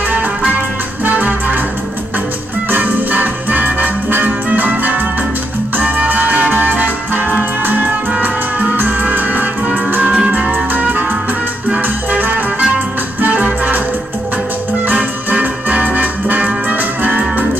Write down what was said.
(no speech)